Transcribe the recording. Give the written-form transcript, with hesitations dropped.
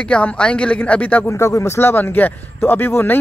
कि हम आएंगे, लेकिन अभी तक उनका कोई मसला बन गया है तो अभी वो नहीं।